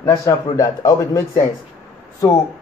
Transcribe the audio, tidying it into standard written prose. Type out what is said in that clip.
National product. I hope it makes sense. So.